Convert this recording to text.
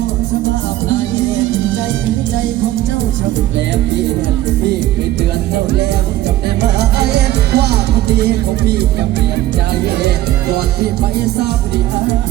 ฉบับไหน ใจใจของเจ้าช่างแปรเปลี่ยนพี่เคยเตือนเจ้าแล้วจำได้ไหม ว่าคนดีของพี่จะเปลี่ยนใจ ก่อนพี่ไปซาอุดิอา